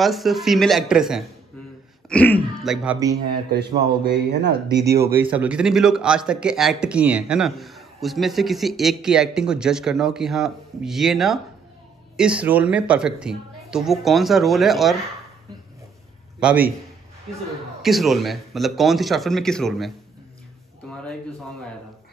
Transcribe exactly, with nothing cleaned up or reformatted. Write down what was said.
पास female actress हैं, like भाभी हैं, करिश्मा हो गई है ना, दीदी हो गई, सब लोग जितने भी लोग आज तक के एक्ट किए हैं, है ना, उसमें से किसी एक की एक्टिंग को जज करना हो कि हाँ ये ना इस रोल में परफेक्ट थी, तो वो कौन सा रोल है? और भाभी किस रोल में? किस रोल में, मतलब कौन सी शॉर्ट फिल्म में किस रोल में? तुम्हारा एक जो सॉन्ग आया था।